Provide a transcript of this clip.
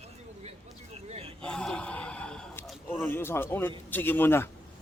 오늘 저기 뭐냐.